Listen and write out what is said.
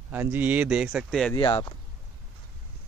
हाँ जी, ये देख सकते हैं जी आप।